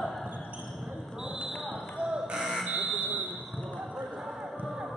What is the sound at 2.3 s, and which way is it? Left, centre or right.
Buzzer, centre.